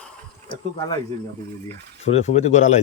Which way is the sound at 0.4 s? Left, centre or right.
Centre.